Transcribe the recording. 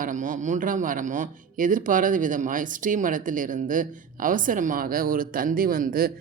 வாரமோ மூன்றாம் வாரமோ எதிர்பாராத விதமாய் ஸ்ரீமடத்திலிருந்து அவசரமாக ஒரு தந்தி வந்து.